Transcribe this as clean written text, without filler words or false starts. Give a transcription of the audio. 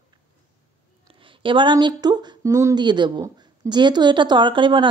এবার আমি একটু নুন দিয়ে দেব। যেহেতু এটা তরকারি বানা।